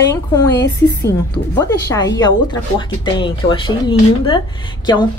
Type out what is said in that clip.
Vem com esse cinto. Vou deixar aí a outra cor que tem, que eu achei linda, que é um